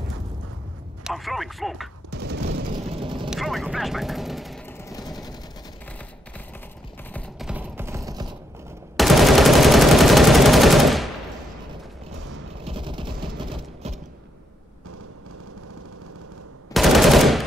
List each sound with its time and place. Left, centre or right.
1.0 s speech: centre
2.0 s a sound: right
2.9 s vehicle: centre
3.3 s vehicle: centre
7.1 s typing: centre
8.9 s gunshot: centre
12.6 s vehicle: centre
16.7 s machine gun: centre